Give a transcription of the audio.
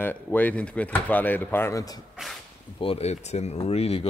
Waiting to go into the valet department, but it's in really good.